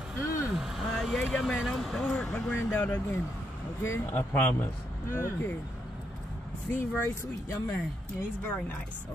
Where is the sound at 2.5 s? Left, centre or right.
Left.